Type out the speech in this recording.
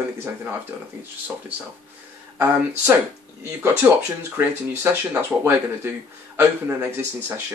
Think it's anything I've done. I think it's just solved itself. So you've got two options: create a new session, that's what we're going to do. Open an existing session.